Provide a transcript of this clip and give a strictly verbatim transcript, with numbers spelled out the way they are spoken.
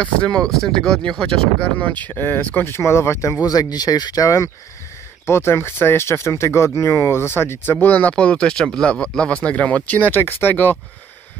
W tym, w tym tygodniu chociaż ogarnąć, yy, skończyć malować ten wózek, dzisiaj już chciałem. Potem chcę jeszcze w tym tygodniu zasadzić cebulę na polu, to jeszcze dla, dla was nagram odcineczek z tego.